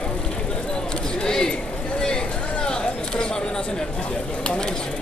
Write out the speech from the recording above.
Estreno zen erdia.